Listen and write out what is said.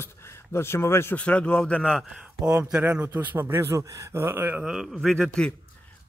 Da ćemo već u sredu ovde na ovom terenu, tu smo blizu, videti.